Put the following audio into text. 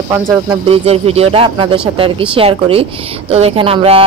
পঞ্চরত্ন ব্রিজের ভিডিওটা আপনাদের সাথে আর কি শেয়ার করি। তো এখানে আমরা